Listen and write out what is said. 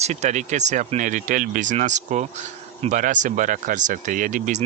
तरीके से अपने रिटेल बिजनेस को बड़ा से बड़ा कर सकते हैं। यदि बिजनेस।